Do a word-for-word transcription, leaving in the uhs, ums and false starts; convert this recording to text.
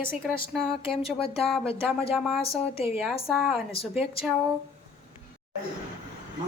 શ્રી કૃષ્ણ, કેમ છો બધા? બધા મજામાં હશો તેવી આશા અને શુભેચ્છાઓ.